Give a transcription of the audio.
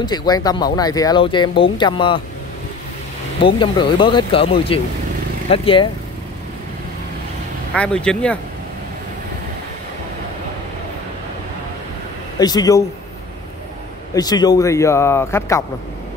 Anh chị quan tâm mẫu này thì alo cho em 450 bớt hết cỡ 10 triệu. Hết giá. 29 nha. Isuzu. Isuzu thì khách cọc rồi.